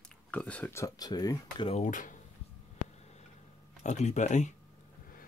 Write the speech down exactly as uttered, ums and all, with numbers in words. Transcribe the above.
Got this hooked up to good old Ugly Betty.